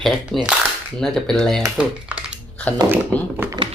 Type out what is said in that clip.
พ็คเนี่ย น่าจะเป็นแรสุด ขนม